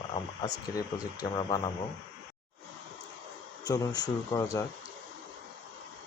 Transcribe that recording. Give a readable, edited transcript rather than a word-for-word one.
আজকের এই প্রজেক্টটি আমরা বানাবো। চলুন শুরু করা যাক।